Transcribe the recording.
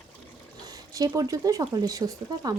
সে পর্যন্ত সকলের সুস্থতা কামনা।